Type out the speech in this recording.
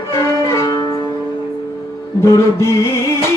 দরদি।